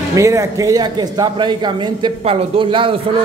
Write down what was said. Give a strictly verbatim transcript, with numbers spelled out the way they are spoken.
Mire aquella que está prácticamente para los dos lados, solo.